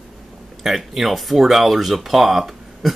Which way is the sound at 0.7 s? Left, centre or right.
Centre.